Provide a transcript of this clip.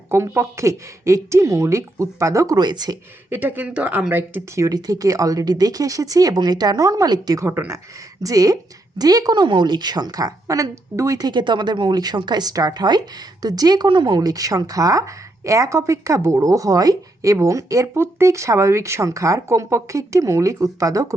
কমপক্ষে একটি মৌলিক উৎপাদক রয়েছে। এটা কিন্তু আমরা একটি থিওরি থেকে অলরেডি দেখে এসেছি এবং এটা নর্মাল একটি ঘটনা যে যে কোনো মৌলিক সংখ্যা, মানে 2 থেকে তো আমাদের মৌলিক সংখ্যা স্টার্ট হয়, তো যে কোনো মৌলিক সংখ্যা 1 অপেক্ষা বড় হয় এবং এর প্রত্যেক স্বাভাবিক সংখ্যার কমপক্ষে একটি মৌলিক উৎপাদক।